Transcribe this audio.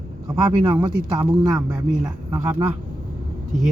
ก็พาพี่น้องมาติดตามเบิ่งน้ำแบบนี้แหละนะครับเนาะ ที่เห็น